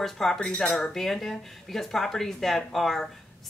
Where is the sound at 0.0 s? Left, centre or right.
Centre.